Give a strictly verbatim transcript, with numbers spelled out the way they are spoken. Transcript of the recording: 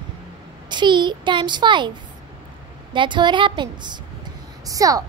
three times five. That's how it happens. So